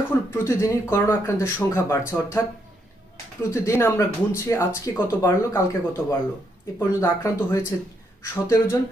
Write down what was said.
এখন প্রতিদিনই করোনা আক্রান্তের সংখ্যা বাড়ছে, অর্থাৎ প্রতিদিন আমরা গুনছি আজকে কত বাড়লো, কালকে কত বাড়লো। এ পর্যন্ত আক্রান্ত হয়েছে 17 জন।